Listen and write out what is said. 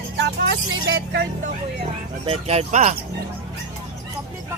Tapos may bed card to, kuya. May bed card pa. Complete.